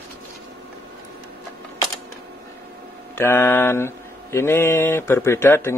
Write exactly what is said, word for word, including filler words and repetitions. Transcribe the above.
Dan ini berbeda dengan